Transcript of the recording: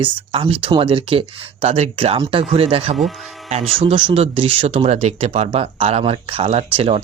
আমি তোমাদেরকে তাদের গ্রামটা ঘুরে দেখাবো অ্যান্ড সুন্দর সুন্দর দৃশ্য তোমরা দেখতে পারবা। আর আমার খালার ছেলে।